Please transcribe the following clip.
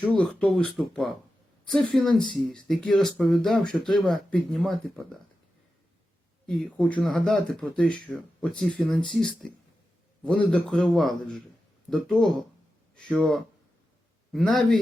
Чули, хто виступав. Це фінансист, який розповідав, що треба піднімати податки. І хочу нагадати про те, що оці фінансисти, вони докривали вже до того, що навіть